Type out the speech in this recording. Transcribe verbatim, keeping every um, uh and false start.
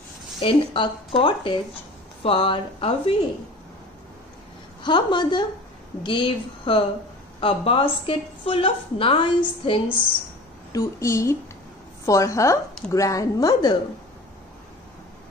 in a cottage far away. Her mother gave her a basket full of nice things to eat for her grandmother.